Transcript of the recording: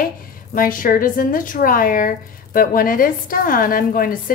My shirt is in the dryer, but when it is done, I'm going to sit